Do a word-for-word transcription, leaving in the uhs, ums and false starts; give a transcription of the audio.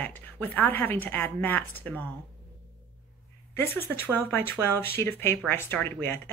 Without having to add mats to them all. This was the twelve by twelve sheet of paper I started with.